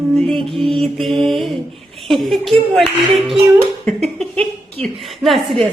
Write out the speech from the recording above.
জিন্দেগি দে। কি বললি? কিউ না, সিরিয়াস।